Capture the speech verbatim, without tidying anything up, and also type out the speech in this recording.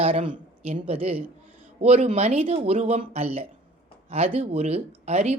என்பது ஒரு மனித உருவம் அல்ல, அது ஒரு அறிவு.